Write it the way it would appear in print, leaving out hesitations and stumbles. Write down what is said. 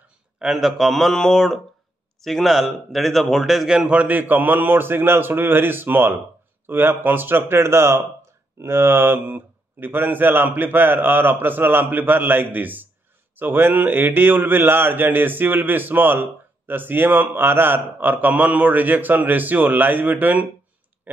And the common mode signal, that is the voltage gain for the common mode signal, should be very small. So we have constructed the differential amplifier or operational amplifier like this. So when AD will be large and AC will be small, the CMRR or common mode rejection ratio lies between